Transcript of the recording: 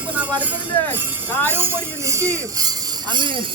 വലത്തതിന്റെ കാരവും പൊടിയും നീക്കി അന്ന്.